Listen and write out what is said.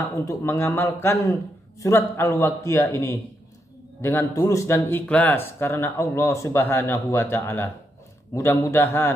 Untuk mengamalkan surat Al-Waqiah ini dengan tulus dan ikhlas karena Allah Subhanahu wa Ta'ala. Mudah-mudahan.